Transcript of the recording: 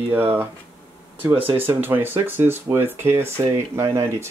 The 2SA726s with KSA 992.